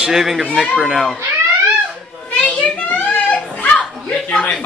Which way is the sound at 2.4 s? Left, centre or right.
Left.